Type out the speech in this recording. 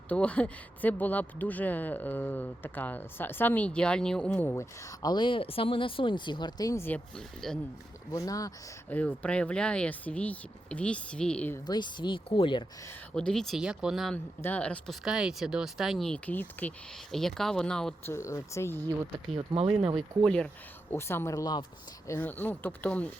То це була б дуже така самі ідеальні умови. Але саме на сонці гортензія вона проявляє весь свій колір. От дивіться, як вона, да, розпускається до останньої квітки, яка вона, от, це її от такий от малиновий колір у Summer Love. Ну, тобто.